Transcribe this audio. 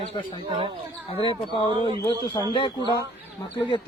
ಸಾಯ್ತಾರೆ. ಆದರೆ ಪಾಪ ಅವರು ಇವತ್ತು ಸಂಡೇ ಕೂಡ ಮಕ್ಕಳಿಗೆ.